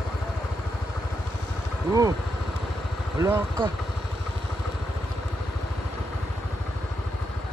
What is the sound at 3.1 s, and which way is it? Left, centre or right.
Speech, centre.